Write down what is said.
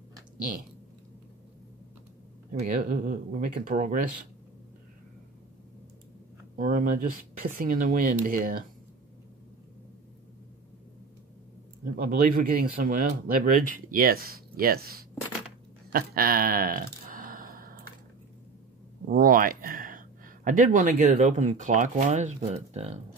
Yeah. There we go. We're making progress. Or am I just pissing in the wind here? I believe we're getting somewhere. Leverage. Yes. Yes. Right. I did want to get it open clockwise, but